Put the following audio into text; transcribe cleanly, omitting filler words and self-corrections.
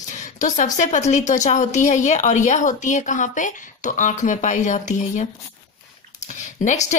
तो सबसे पतली त्वचा होती है ये, और यह होती है कहाँ पे? तो आंख में पाई जाती है यह। नेक्स्ट।